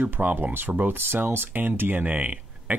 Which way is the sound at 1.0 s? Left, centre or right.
Right.